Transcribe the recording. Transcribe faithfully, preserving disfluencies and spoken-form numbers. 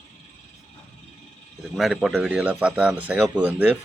இதுக்கு முன்னாடி போட்ட வீடியோவில் பார்த்தா அந்த சிகப்பு வந்து.